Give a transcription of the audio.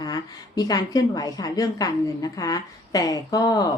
มีการเคลื่อนไหวค่ะเรื่องการเงินนะคะ แต่ก็